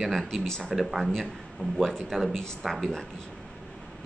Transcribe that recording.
Nanti bisa ke depannya membuat kita lebih stabil lagi.